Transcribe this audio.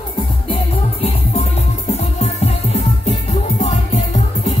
They're looking for you. Good one, tell me what you do, boy. They're looking.